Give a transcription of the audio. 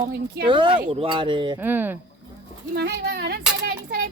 องเองเคลียร์ เอออดว่าเด้ อืม ที่มาให้ว่าอันนั้นใส่ได้นี่ใส่ได้